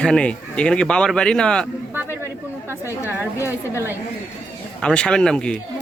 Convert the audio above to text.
এখানে কি বাবার বাড়ি না? বাপের বাড়ি পূর্ব পাঁচাইকা, আর বিয়ে হয়েছে বেলায়। আপনার স্বামীর নাম কি?